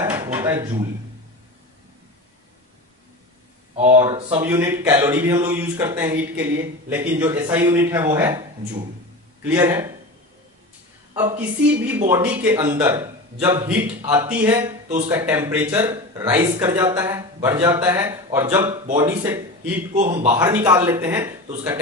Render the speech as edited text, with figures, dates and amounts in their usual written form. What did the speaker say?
है वो होता है जूल। और सब यूनिट कैलोरी भी हम लोग यूज करते हैं हीट के लिए, लेकिन जो एसआई यूनिट है वो है जूल। क्लियर है? अब किसी भी बॉडी के अंदर जब हीट आती है तो उसका टेम्परेचर राइज कर जाता है, बढ़ जाता है, और जब बॉडी से हीट को हम बाहर निकाल लेते हैं तो उसका